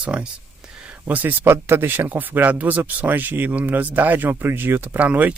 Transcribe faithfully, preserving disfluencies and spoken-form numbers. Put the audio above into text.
Vocês podem estar deixando configurado duas opções de luminosidade, uma para o dia e outra para a noite.